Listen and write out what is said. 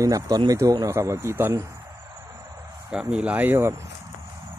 นี่นับตอนไม่ถูกนะครับว่ากี่ตอน ก็มีหลายอยู่ครับ